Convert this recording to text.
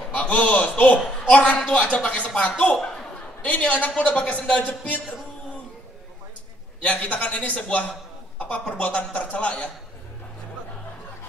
Bagus. Tuh, orang tua aja pakai sepatu. Ini anak muda pakai sendal jepit. Aduh. Ya kita kan ini sebuah apa perbuatan tercela ya.